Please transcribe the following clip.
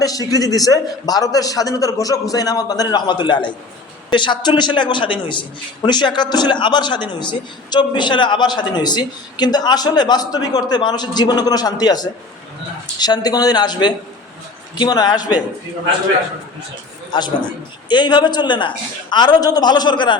স্বীকৃতি দিছে ভারতের স্বাধীনতার ঘোষক হুসাইন আহমদ মাদানী রহমতুল্লাহ আলাই। 47 সালে একবার স্বাধীন হয়েছি, 1971 সালে আবার স্বাধীন হয়েছি, 24 সালে আবার স্বাধীন হয়েছি। কিন্তু আসলে বাস্তবিক অর্থে মানুষের জীবনে কোনো শান্তি আছে? শান্তি কোনোদিন আসবে কি মনে হয়? আসবে? আসবে না। এইভাবে চললে না, আরও যত ভালো সরকার।